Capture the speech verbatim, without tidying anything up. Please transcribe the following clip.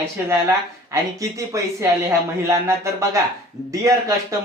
Message आला आणि किती पैसे आले ह्या महिलांना. तर बघा, डिअर कस्टमर.